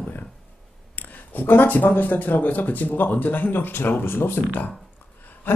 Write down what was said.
거예요. 국가나 지방자치단체라고 해서 그 친구가 언제나 행정주체라고 볼 수는 없습니다.